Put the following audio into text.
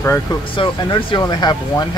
Very cool. So I noticed you only have one.